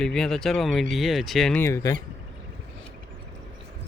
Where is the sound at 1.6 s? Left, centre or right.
Centre.